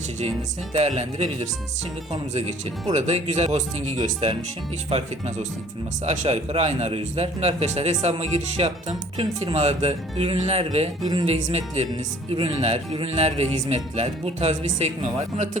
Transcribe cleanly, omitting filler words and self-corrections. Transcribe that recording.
Seçeceğinizi değerlendirebilirsiniz. Şimdi konumuza geçelim. Burada güzel hostingi göstermişim. Hiç fark etmez hosting firması. Aşağı yukarı aynı arayüzler. Şimdi arkadaşlar, hesabıma giriş yaptım. Tüm firmalarda ürünler ve ürün ve hizmetleriniz, ürünler, ürünler ve hizmetler, bu tarz bir sekme var. Buna